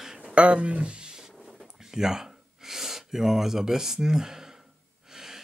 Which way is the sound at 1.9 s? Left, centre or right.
Centre.